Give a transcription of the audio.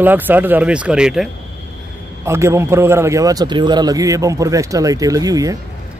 1,60,000 रुपये इसका रेट है। आगे बम्पर वगैरह लगा हुआ है, छतरी वगैरह लगी हुई है, बम्पर पे एक्स्ट्रा लाइटें लगी हुई है।